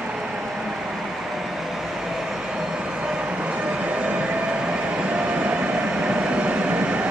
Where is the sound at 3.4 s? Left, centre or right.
Right.